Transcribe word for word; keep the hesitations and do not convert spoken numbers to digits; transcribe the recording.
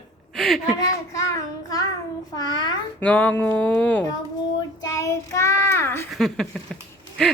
พระข้างข้างฟ้า งองู จบูใจกล้า